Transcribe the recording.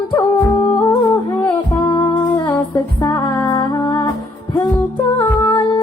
ชู ให้การศึกษา ถึงจน